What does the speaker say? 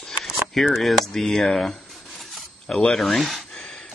Here is the lettering.